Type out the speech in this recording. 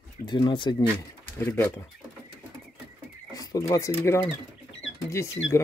12 дней, ребята. 120 грамм, 10 грамм.